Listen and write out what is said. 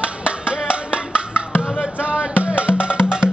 Candy, Valentine's Day.